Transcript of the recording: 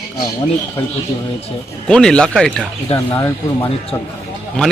অনেক ক্ষয়ক্ষতি হয়েছে। কোন এলাকা এটা? এটা নারায়ণপুর মানিকচক।